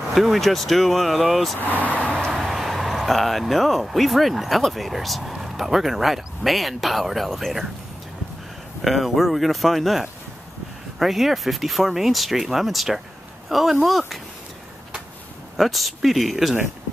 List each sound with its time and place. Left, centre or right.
0.1 s speech: centre
1.8 s vehicle: left
2.3 s speech: centre
8.8 s speech: centre
15.5 s speech: centre